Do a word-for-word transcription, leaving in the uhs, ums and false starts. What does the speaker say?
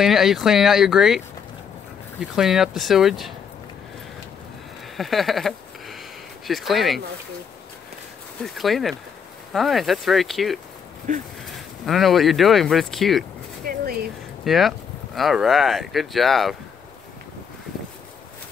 Are you cleaning out your grate? You cleaning up the sewage? She's cleaning. She's cleaning. Hi, that's very cute. I don't know what you're doing, but it's cute. Getting leaves. Yeah. All right. Good job.